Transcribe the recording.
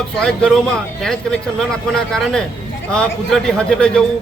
101 ઘરોમાં drainage connection ન નાખવાના કારણે કુદરતી હાજર જવું.